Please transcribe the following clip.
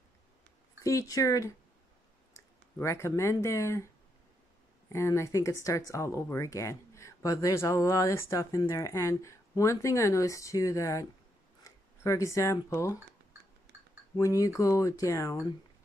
Featured, recommended, and I think it starts all over again. But there's a lot of stuff in there. And one thing I noticed too, that, for example, when you go down,